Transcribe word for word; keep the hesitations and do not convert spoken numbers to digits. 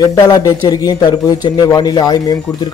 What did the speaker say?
Red alert எச்சரிக்கையும் தற்போது சென்னை வானிலை ஆய்வு மையம் கொடுத்திருக்காங்க.